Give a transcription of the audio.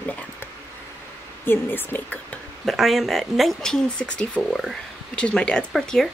Nap in this makeup. But I am at 1964, which is my dad's birth year.